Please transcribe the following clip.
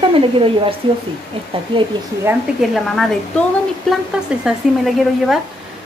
Esta me la quiero llevar sí o sí. Esta clepia gigante, que es la mamá de todas mis plantas, esa sí me la quiero llevar.